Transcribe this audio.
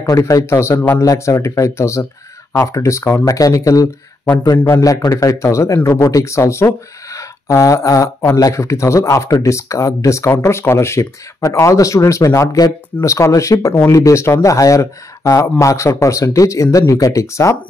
25,000, 1,75,000 after discount. Mechanical 1,25,000, and robotics also 1,50,000 after discount or scholarship. But all the students may not get scholarship, but only based on the higher marks or percentage in the NUCAT exam.